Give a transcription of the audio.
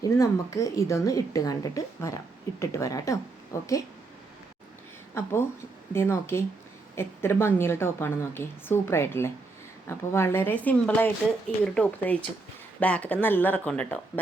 ഇനി നമുക്ക് ഇതൊന്ന് ഇട്ട് കണ്ടിട്ട് വരാം, ഇട്ടിട്ട് വരാം കേട്ടോ. ഓക്കെ, അപ്പോൾ ഇതേ നോക്കി, എത്ര ഭംഗിയുള്ള ടോപ്പാണ് നോക്കി, സൂപ്പറായിട്ടില്ലേ? അപ്പോൾ വളരെ സിമ്പിളായിട്ട് ഈ ഒരു ടോപ്പ് തയ്ച്ചു. ബാക്കൊക്കെ നല്ല ഇറക്കമുണ്ട് കേട്ടോ.